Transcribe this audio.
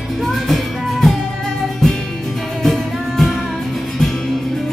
Così bene, libera.